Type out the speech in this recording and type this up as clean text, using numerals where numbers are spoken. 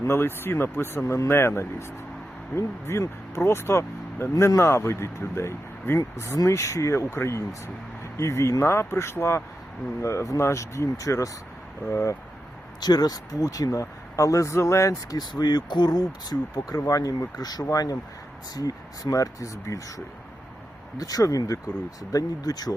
На лиці написана ненависть. Він просто ненавидить людей. Він знищує українців. І війна прийшла в наш дім через Путіна. Але Зеленський своєю корупцією, покриванням і кришуванням ці смерті збільшує. До чого він декорується? Да ні до чого.